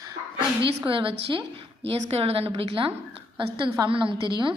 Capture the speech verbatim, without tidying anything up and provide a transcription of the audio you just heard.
B square வச்சு ஏ ஸ்கொயரோட கண்டுபிடிக்கலாம். ஃபஸ்ட்டு ஃபார்முலா நமக்கு தெரியும்.